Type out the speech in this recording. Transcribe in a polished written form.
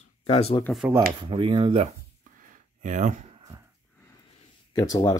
Guys looking for love. What are you going to do? You know? Gets a lot of